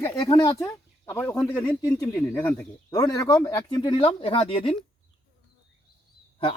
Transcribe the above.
এখানে আছে, আবার ওখান থেকে নিন, 3 চিমটি নিন এখান থেকে। ধরুন এরকম 1 চিমটি নিলাম, এখানে দিয়ে দিন। হ্যাঁ।